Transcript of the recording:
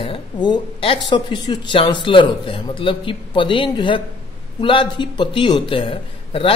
वो ex officio chancellor होते हैं, मतलब कि पदेन जो है कुलाधिपति होते हैं।